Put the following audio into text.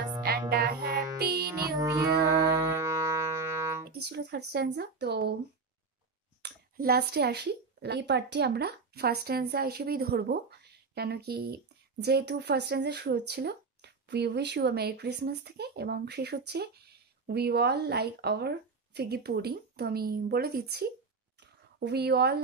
And a Happy New Year. এটি ছিল third স্ট্যান্জা। তো লাস্টে আসি, এই পার্টটি আমরা ফার্স্ট স্ট্যান্জা হিসেবেই ধরবো, কেন কি যেহেতু ফার্স্ট স্ট্যান্জা শুরু হচ্ছিল "We wish you a Merry Christmas" থেকে এবং শেষ হচ্ছে "We all like our figgy pudding". তো আমি বলে দিচ্ছি, we all.